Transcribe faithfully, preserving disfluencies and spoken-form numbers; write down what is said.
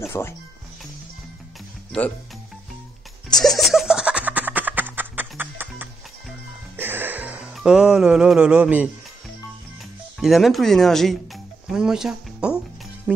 La forêt. Bah. Oh là là là là, mais il a même plus d'énergie. Regarde-moi ça. Oh.